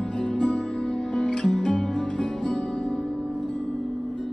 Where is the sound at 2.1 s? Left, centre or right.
Left.